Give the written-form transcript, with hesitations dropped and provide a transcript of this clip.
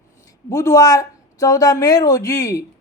बुधवार 14 मे रोजी.